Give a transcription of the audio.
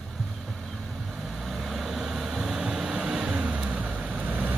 (no speech)